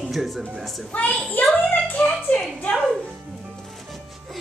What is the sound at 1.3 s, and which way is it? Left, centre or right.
Speech, left.